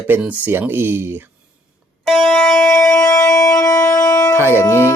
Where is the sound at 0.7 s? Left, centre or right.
Right.